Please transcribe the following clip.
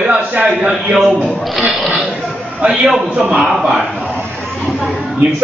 到下一条105，啊，125就麻烦了，你。